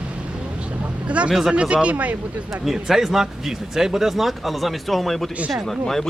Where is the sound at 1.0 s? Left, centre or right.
Right.